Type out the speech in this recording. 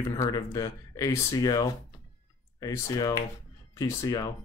Even heard of the ACL, PCL.